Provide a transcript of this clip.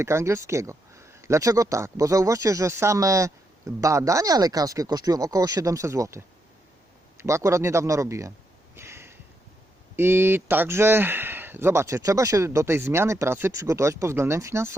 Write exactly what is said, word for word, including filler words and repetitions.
Angielskiego. Dlaczego tak? Bo zauważcie, że same badania lekarskie kosztują około siedemset złotych. Bo akurat niedawno robiłem. I także, zobaczcie, trzeba się do tej zmiany pracy przygotować pod względem finansowym.